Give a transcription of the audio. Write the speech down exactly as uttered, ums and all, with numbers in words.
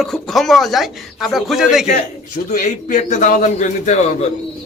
খুব কম পাওয়া যায়, আপনারা খুঁজে দেখে। শুধু এই পেয়ারটা দামাদামি করে নিতে পারবেন।